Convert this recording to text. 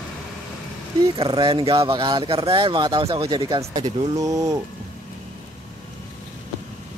Ih, keren gak? Bakalan keren banget, harus aku jadikan aja dulu.